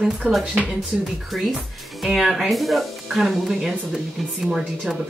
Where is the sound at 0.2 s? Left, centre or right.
Centre.